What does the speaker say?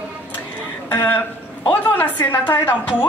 Odveo nas je na taj jedan put.